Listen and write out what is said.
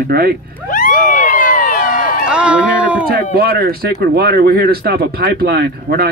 Right? We're here to protect water, sacred water. We're here to stop a pipeline. We're not